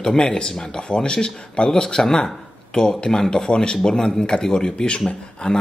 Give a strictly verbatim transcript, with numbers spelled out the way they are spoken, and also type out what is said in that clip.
Λεπτομέρειες της μαγνητοφώνησης. Πατώντας ξανά το, τη μαγνητοφώνηση μπορούμε να την κατηγοριοποιήσουμε.